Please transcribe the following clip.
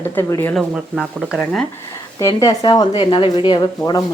அடுத்த வீடியோவில் உங்களுக்கு நான் கொடுக்குறேங்க. 10 டேஸாக வந்து என்னால் வீடியோவே போட.